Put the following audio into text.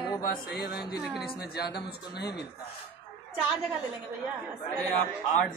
वो बात सही है बहन जी, लेकिन इसमें ज़्यादा मुझको नहीं मिलता। चार जगह ले लेंगे भैया। अरे आप 8।